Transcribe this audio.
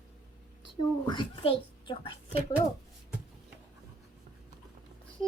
요 갈색 있죠? 갈색으로.